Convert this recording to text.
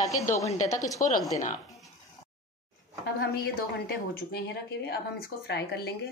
के 2 घंटे तक इसको रख देना आप। अब हमें ये 2 घंटे हो चुके हैं रखे हुए। अब हम इसको फ्राई कर लेंगे।